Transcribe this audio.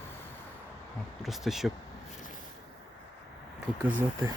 От просто щоб показати.